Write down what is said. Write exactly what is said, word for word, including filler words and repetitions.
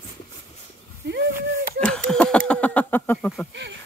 うん、そう。